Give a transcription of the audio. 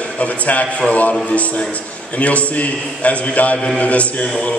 of attack for a lot of these things. And you'll see as we dive into this here in a little